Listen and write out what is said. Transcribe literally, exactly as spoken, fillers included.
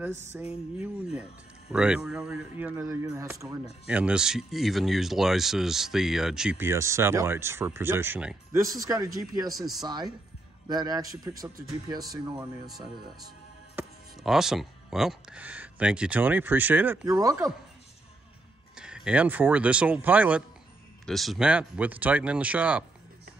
The same unit. Right. You know, you know, the unit has to go in there. And this even utilizes the uh, G P S satellites yep. for positioning. Yep. This has got a G P S inside that actually picks up the G P S signal on the inside of this. So. Awesome. Well, thank you, Tony. Appreciate it. You're welcome. And for This Old Pilot, this is Matt with the Titan in the Shop.